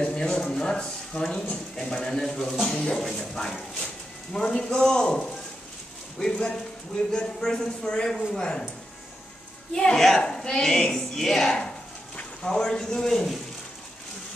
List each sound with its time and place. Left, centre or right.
0.0 s a sound: centre
1.5 s a woman's voice: centre
9.8 s a woman's voice: centre